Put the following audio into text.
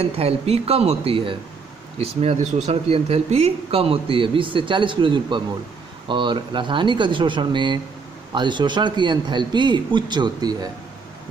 Enthalpy कम होती है। इसमें अधिशोषण की एंथैल्पी कम होती है 20 से 40 किलोजूल पर मोल, और रासायनिक अधिशोषण में अधिशोषण की एंथैल्पी उच्च होती है।